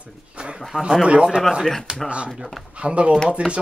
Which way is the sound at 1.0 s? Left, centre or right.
Right.